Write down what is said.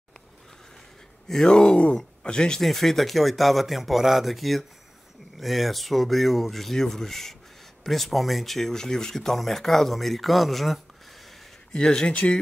A gente tem feito aqui a oitava temporada aqui sobre os livros, principalmente os livros que estão no mercado, americanos, né? E a gente